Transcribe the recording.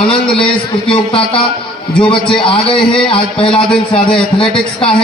आनंद लें इस प्रतियोगिता का। जो बच्चे आ गए हैं, आज पहला दिन शायद एथलेटिक्स का है।